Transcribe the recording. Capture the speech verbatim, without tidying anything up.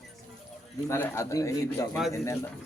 సరే, అది ఎన్ని- ఎన్ని-